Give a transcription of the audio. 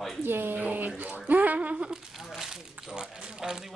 Yay.